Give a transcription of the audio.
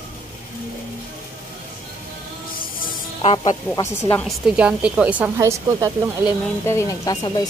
Apat po kasi silang estudyante ko. Isang high school, tatlong elementary. Nagkasabay.